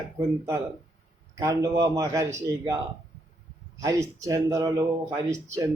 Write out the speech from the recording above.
Shakuntala, Kanva మహర్షిగా హరిశ్చంద్రలో.